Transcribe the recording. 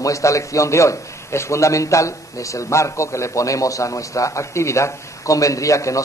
Esta lección de hoy es fundamental, es el marco que le ponemos a nuestra actividad, convendría que no